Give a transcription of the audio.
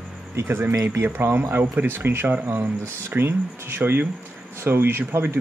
because it may be a problem. I will put a screenshot on the screen to show you. So you should probably do